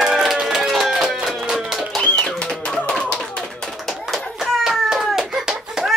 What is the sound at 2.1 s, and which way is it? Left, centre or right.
Music, left.